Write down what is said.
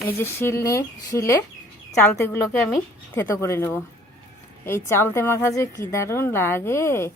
এই যে শিল নিয়ে শিলে চালতেগুলোকে আমি থেতো করে নেব। এই চালতে মাখা যে কি দারুণ লাগে।